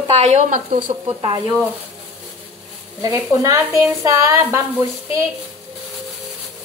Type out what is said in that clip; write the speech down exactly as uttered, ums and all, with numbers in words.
Tayo, magtusok po tayo. Ilagay po natin sa bamboo stick.